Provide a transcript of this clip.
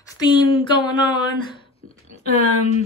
theme going on.